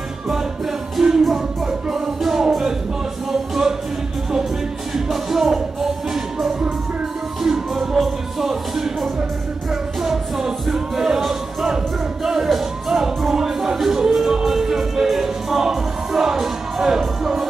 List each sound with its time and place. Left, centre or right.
1.0 s music: centre
1.3 s music: centre
4.9 s music: centre